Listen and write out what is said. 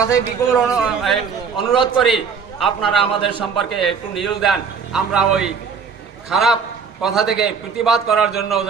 কাছে বিপুল অনুরোধ করি, আপনারা আমাদের সম্পর্কে একটু নিউজ দেন, আমরা ওই খারাপ কথা থেকে প্রতিবাদ করার জন্য।